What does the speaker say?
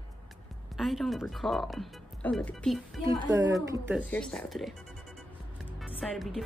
I don't recall. Oh, look, peep the hairstyle today. Decided to be different.